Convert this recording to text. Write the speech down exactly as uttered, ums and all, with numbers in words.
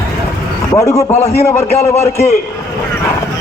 బడుగు బలహీన వర్గాల వారికి.